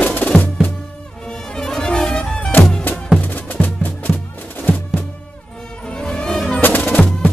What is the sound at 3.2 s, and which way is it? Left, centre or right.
Music, left.